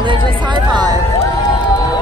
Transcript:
Religious high five.